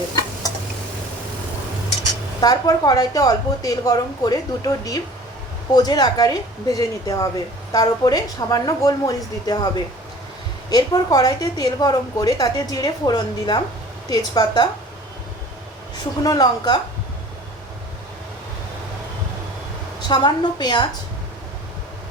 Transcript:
তারপর কড়াইতে অল্প তেল গরম করে দুটো ডিম পোচের আকারে ভেজে নিতে হবে। তার উপরে সামান্য গোলমরিচ দিতে হবে। এরপর কড়াইতে তেল গরম করে তাতে জিরে ফোড়ন দিলাম, তেজপাতা, শুকনো লঙ্কা, সামান্য পেঁয়াজ।